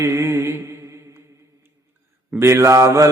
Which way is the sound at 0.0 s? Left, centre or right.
Right.